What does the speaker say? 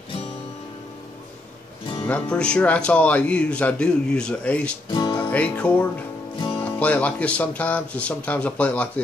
And I'm pretty sure that's all I use. I do use an A chord. I play it like this sometimes, and sometimes I play it like this.